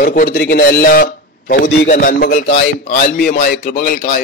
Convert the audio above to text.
അവർക്ക് കൊടുത്തിരിക്കുന്ന എല്ലാ ഭൗതിക നന്മകൾക്കായും ആത്മീയമായ കൃപകൾക്കായും.